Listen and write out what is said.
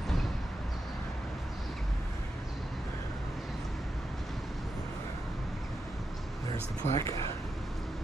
There's the plaque.